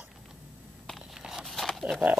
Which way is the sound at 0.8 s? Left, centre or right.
Centre.